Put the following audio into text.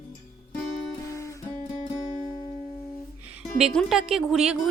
বেগুনটাকে ঘুরিয়ে ঘুরিয়ে।